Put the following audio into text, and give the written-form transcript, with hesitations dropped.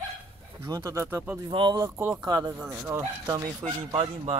Junta da tampa de válvula colocada, galera. Ó, também foi limpada embaixo.